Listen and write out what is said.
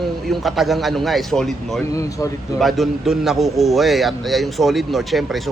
Yung katagang ano nga eh, Solid North. Solid Diba? Doon nakukuha eh. At yung Solid North, syempre,